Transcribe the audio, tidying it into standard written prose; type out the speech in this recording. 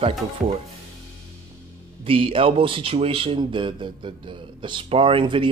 Back and forth. The elbow situation, the sparring video.